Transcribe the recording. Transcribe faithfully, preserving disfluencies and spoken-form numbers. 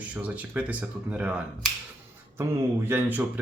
Що зачепитися тут нереально. Тому я нічого.